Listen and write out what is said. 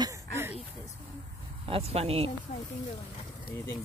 I'll eat this one. That's funny. Since my finger went up. Anything?